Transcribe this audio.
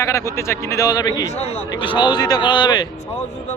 কেনাকাটা করতে চায়, কিনে দেওয়া যাবে কি? একটু সহযোগিতা করা যাবে? সহযোগিতা।